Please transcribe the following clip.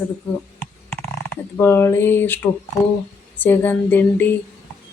ಅದಕ್ಕೆ ಮತ್ತು ಬಳ್ಳಿ ಇಷ್ಟು ಉಪ್ಪು, ಸೇಗನ್ ದಿಂಡಿ.